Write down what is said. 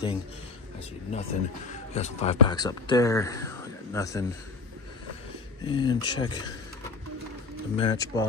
I see nothing. We got some 5-packs up there. We got nothing. And check the Matchbox.